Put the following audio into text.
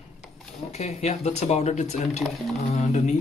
Okay, yeah, that's about it. It's empty underneath.